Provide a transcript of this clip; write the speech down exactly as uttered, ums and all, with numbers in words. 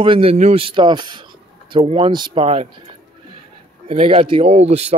Moving the new stuff to one spot, and they got the older stuff.